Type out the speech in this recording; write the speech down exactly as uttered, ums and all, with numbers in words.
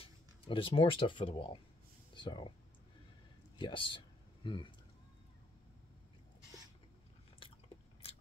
But it's more stuff for the wall. So, yes. Hmm.